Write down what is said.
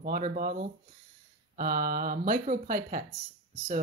Water bottle. Micropipettes. So